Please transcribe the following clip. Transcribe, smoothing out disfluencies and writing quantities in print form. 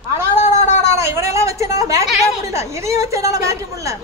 அடாடாடாடாடா, இவனையெல்லாம் வச்சு என்னால மேய்க்கவே முடியல, இதையும் வச்சு என்னால மேய்க்க முடியல.